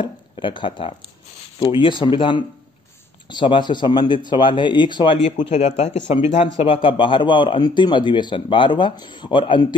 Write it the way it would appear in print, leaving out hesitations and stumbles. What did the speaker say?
रखा था। तो ये संविधान सभा से संबंधित सवाल है। एक सवाल ये पूछा जाता है कि संविधान सभा का 12वां और अंतिम अधिवेशन, 12वां और अंतिम।